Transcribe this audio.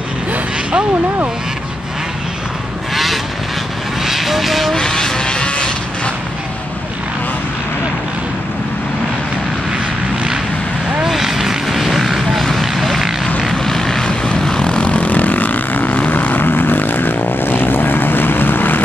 Oh no. Oh no.